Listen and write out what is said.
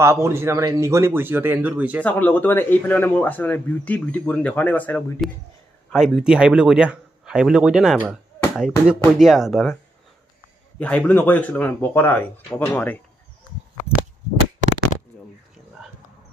শহাপহুৰ নিচিনা মানে নিগনি পুহিছে, সিহঁতে এন্দুৰ পুহিছে। লগতে মানে এইফালে মানে মোৰ আছে মানে বিউটি, বিউটিক বহুত দেখা নাই, চাই লওক বিউটি। হাই বিউটি, হাই বুলি কৈ দিয়া, হাই বুলি কৈ দিয়া না এবাৰ, হাই বুলি কৈ দিয়া এবাৰ। এই হাই বুলি নকয় একচুৱেলি, মানে বকৰা হয়, ক'ব নোৱাৰে।